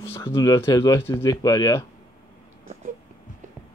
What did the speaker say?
Sıkıldım ya, televizyon açtı izleyek var ya.